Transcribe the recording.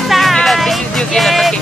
New Zealand. This is New Zealand. Looking.